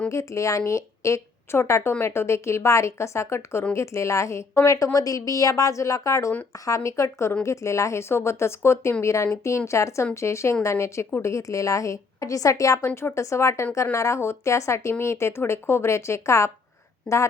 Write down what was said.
घेतले आणि एक छोटा टोमॅटो देखील बारीक असा कट करून घेतलेला आहे. टोमॅटोमधील बिया बाजूला काढून हा मी कट करून घेतलेला आहे. सोबतच कोथिंबीर आणि 3-4 चमचे शेंगदाण्याचे कूट घेतलेला आहे. भाजीसाठी आपण छोटंसं वाटण करणार आहोत. त्यासाठी मी इथे थोडे खोबऱ्याचे काप, 10